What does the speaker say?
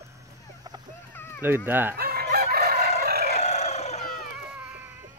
Look at that.